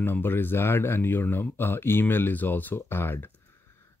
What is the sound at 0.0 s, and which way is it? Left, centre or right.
Speech, left.